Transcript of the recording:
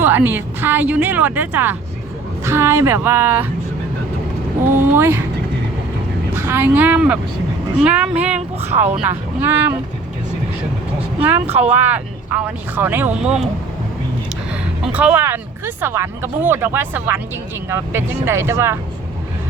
อันนี้ถ่ายอยู่ในรถได้อจ้ะ ถ่ายแบบว่า โอ้ย ถ่ายงามแบบงามแห้งภูเขาน่ะ งาม งามเขาว่าเอาอันนี้เขาในอุโมงค์ ของเขาว่าอันคือสวรรค์กับพูดดอกว่าสวรรค์จริงๆกับเป็นจังใดแต่ว่า